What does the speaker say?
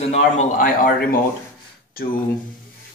The normal IR remote to